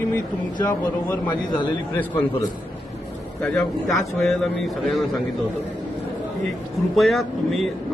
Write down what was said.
मी तुमच्याबरोबर माझी झालेली प्रेस कॉन्फरन्स, त्याच वेळेला मी सगळ्यांना सांगितलं होतं की कृपया तुम्ही.